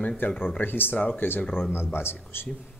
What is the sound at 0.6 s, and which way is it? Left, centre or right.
Speech, left.